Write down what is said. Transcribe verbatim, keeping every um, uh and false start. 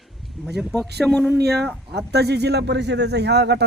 म्हणजे पक्ष म्हणून या आत्ता जे जिल्हा परिषदेचा ह्या गटात.